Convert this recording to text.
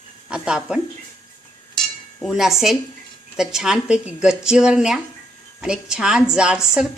आता आपण ऊन असेल तर छानपैकी गच्चीवर न्या आणि एक छान जाडसर.